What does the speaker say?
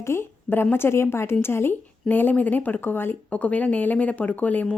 అలాగే బ్రహ్మచర్యం పాటించాలి, నేల మీదనే పడుకోవాలి. ఒకవేళ నేల మీద పడుకోలేము.